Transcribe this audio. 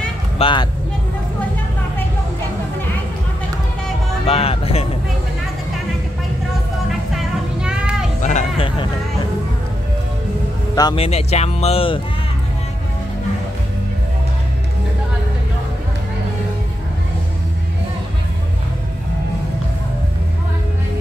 បាទ មានមនុស្សជួយខ្ញុំដល់ពេលយប់ចេញខ្ញុំម្នាក់ឯងខ្ញុំអត់ទៅរួចទេកូន បាទ ពេលបណ្ដើទៅកាន់អាចបៃត្រូកូនអាចខ្សែអស់នេះហើយ បាទតើមានអ្នកចាំមើល។